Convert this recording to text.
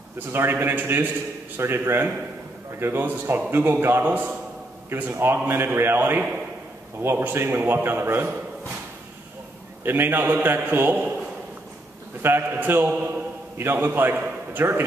This has already been introduced, Sergey Brin by Google. This is called Google Goggles. Give us an augmented reality of what we're seeing when we walk down the road. It may not look that cool. In fact, until you don't look like a jerk.